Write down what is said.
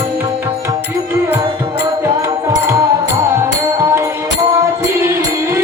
किती असतो त्यांचा आधार आई माझी.